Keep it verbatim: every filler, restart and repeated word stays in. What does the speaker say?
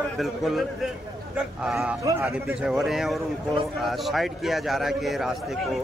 बिल्कुल आ, आगे पीछे हो रहे हैं और उनको आ, साइड किया जा रहा है कि रास्ते को।